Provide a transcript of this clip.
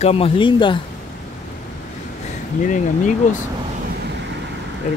Más linda. Miren, amigos.